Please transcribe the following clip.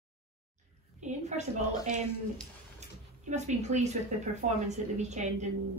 Ian, first of all, you must have been pleased with the performance at the weekend in